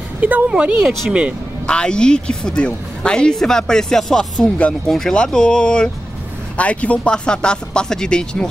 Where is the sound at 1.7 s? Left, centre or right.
Centre.